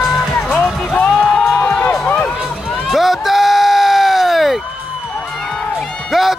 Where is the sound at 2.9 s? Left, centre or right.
Centre.